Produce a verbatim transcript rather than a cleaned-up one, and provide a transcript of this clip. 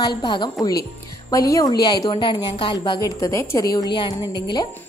കാൽഭാഗം ഉള്ളി, വലിയ ഉള്ളി ആയതുകൊണ്ടാണ് ഞാൻ കാൽഭാഗം എടുത്തത്. ചെറിയ ഉള്ളിയാണെന്നുണ്ടെങ്കിൽ